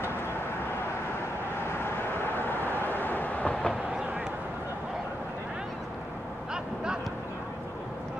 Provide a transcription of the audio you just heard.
(no speech)